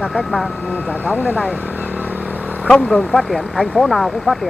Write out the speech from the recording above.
Cách mạng giải phóng đến nay không ngừng phát triển, thành phố nào cũng phát triển.